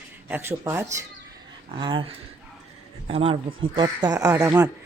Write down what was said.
105। আর আমার কর্তা আর আমার।